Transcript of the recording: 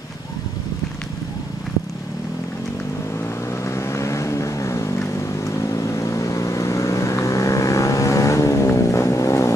(no speech)